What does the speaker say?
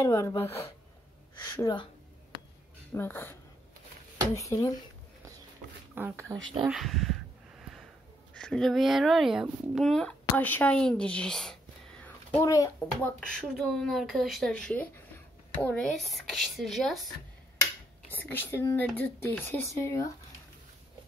Var bak. Şura. Bak. Göstereyim. Arkadaşlar. Şurada bir yer var ya. Bunu aşağı indireceğiz. Oraya bak, şurada olan arkadaşlar şeyi. Oraya sıkıştıracağız. Sıkıştırdığında dıt diye ses veriyor.